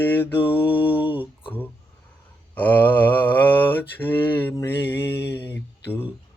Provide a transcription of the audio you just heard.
দুঃখ, আছে মৃত্যু।